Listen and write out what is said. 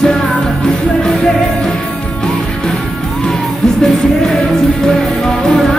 Tu suerte, desde el cielo sin fuego.